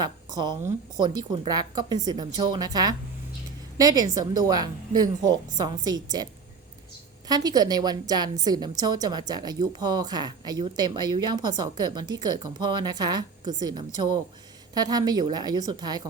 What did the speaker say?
พท์ของคนที่คุณรักก็เป็นสื่อนำโชคนะคะ เลขเด่นเสริมดวง 16247 ท่านที่เกิดในวันจันทร์สื่อนำโชคจะมาจากอายุพ่อค่ะ อายุเต็มอายุย่างพศเกิดวันที่เกิดของพ่อนะคะ คือสื่อนำโชค ถ้าท่านไม่อยู่แล้วอายุสุดท้ายของ